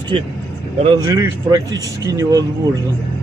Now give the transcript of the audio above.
Разгрызть практически невозможно.